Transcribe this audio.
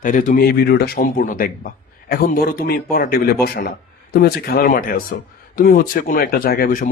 তাইলে তুমি এই ভিডিওটা সম্পূর্ণ দেখবা। এখন ধরো তুমি পড়া টেবিলে বসা না, তুমি হচ্ছে খেলার মাঠে আছো, তুমি হচ্ছে কোনো একটা জায়গায় বসে।